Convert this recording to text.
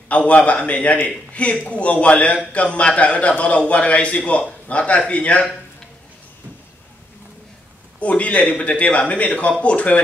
အဝါဘာအမေညာနေဟေကူအဝါလေကမာတာအတတော်ဝါတကိုင်စီကိုနော်တတိညာအိုဒီလေဒီပတတဲပါမေမေတခေါ်ပို့ထွဲ။